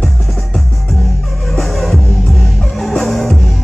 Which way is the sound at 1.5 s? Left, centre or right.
Centre.